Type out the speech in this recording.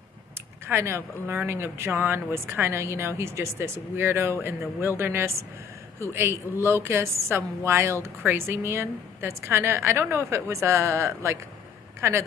Kind of learning of John was kind of, you know, he's just this weirdo in the wilderness who ate locusts, some wild, crazy man. That's kind of, I don't know if it was a, like, kind of.